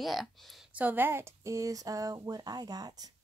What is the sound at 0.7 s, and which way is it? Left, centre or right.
Speech, right.